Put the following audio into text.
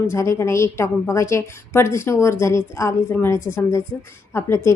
झाले का नाही एक टाकून बघायचे. पटदिसनं वर झाले आली तर म्हणायचं समजायचं आपलं तेल.